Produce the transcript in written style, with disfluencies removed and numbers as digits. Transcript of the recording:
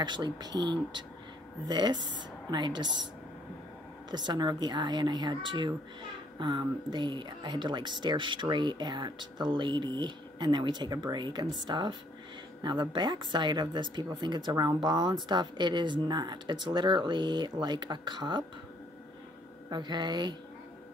Actually paint this, and I just, the center of the eye, and I had to like stare straight at the lady, and then we take a break and stuff. Now the back side of this, people think it's a round ball and stuff. It is not. It's literally like a cup, okay?